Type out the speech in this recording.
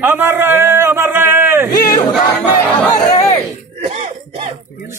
अमर रहे, अमर रहे. वीर हुतात्मे अमर रहे.